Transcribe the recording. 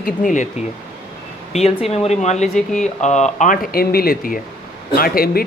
कितनी लेती है। PLC memory मान लीजिए कि 8 MB लेती है, 8 MB।